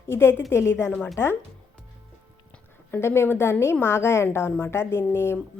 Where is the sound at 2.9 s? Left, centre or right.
Left.